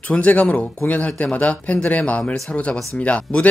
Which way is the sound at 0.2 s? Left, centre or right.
Left.